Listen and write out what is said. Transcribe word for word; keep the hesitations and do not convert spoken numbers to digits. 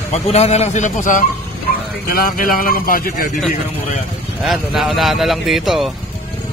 Magunahan na lang sila, boss, ha. Kailangan, kailangan lang ng budget kaya bibigyan ko ng mura yan. Ayan, una-una na lang dito.